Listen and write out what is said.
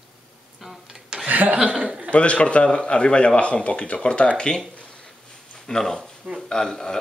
No. Puedes cortar arriba y abajo un poquito. Corta aquí. No, no.